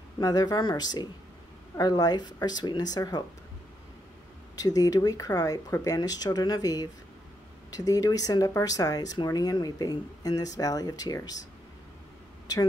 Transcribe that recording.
Mother of our mercy, our life, our sweetness, our hope. To thee do we cry, poor banished children of Eve. To thee do we send up our sighs, mourning and weeping, in this valley of tears. Turn